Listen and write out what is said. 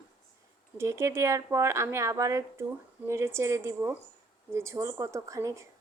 ঢেকে দেওয়ার পর আমি আবার একটু নেড়ে চেড়ে দিব যে ঝোল কতখানি।